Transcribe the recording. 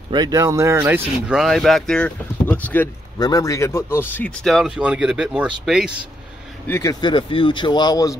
Right down there, nice and dry back there. Looks good. Remember, you can put those seats down if you want to get a bit more space. You can fit a few Chihuahuas.